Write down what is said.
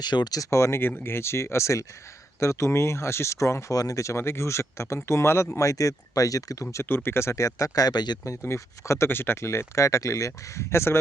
शेवटचीच फवारणी घ्यायची असेल तर तुम्ही अशी स्ट्रॉंग फवारणी त्याच्यामध्ये घेऊ शकता. पण तुम्हाला माहिती पाहिजेत की तुमच्या तूर पिकासाठी आत्ता काय पाहिजेत, म्हणजे तुम्ही खतं कशी टाकलेली आहेत, काय टाकलेली आहेत, ह्या सगळ्या.